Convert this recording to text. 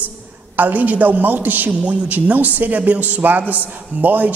Além de dar o mau testemunho de não serem abençoadas, morrem.